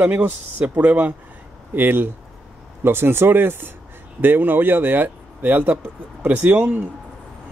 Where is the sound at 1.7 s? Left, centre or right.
Right.